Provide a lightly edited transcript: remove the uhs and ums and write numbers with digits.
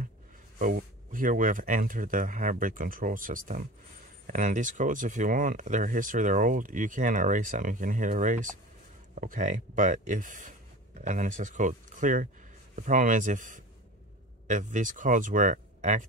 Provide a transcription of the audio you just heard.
But here we have entered the hybrid control system. And then these codes, if you want, their history, they're old, you can erase them. You can hit erase. Okay, but if, and then it says code clear. The problem is if these codes were active,